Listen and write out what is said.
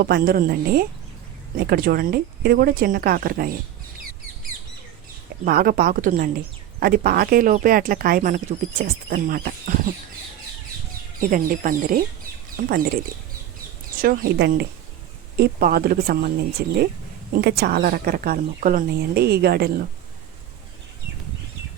పందిరి ఉందండి ఇక్కడ చూడండి. ఇది కూడా చిన్న కాకరకాయ, బాగా పాకుతుందండి. అది పాకే లోపే అట్లా కాయ మనకు చూపించేస్తుంది అనమాట. ఇదండి పందిరిది. సో ఇదండి ఈ పాదులకు సంబంధించింది. ఇంకా చాలా రకరకాల మొక్కలు ఉన్నాయండి ఈ గార్డెన్లో.